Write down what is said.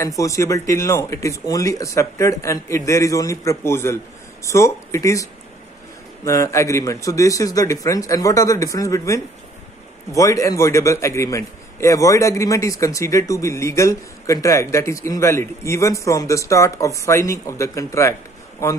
Enforceable till now. It is only accepted and there is only proposal. So it is agreement. So this is the difference. And what are the difference between void and voidable agreement? A void agreement is considered to be legal contract that is invalid even from the start of signing of the contract. On